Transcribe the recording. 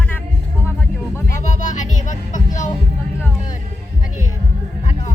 นับเพราะว่าพ่อโจบ่แม่น บ่บ่อันนี้บ่เกลียว บ่เกี่ยว เอออันนี้ตัดออ